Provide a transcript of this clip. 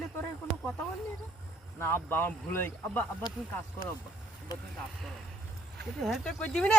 তোরে কোনো কথা বললি না? না আব্বা, আমার ভুল হয়ে গেছে। আব্বা, আব্বা, তুমি কাজ করো আব্বা, আব্বা তুমি কাজ করো। একটু হেল্প করে দিবি না?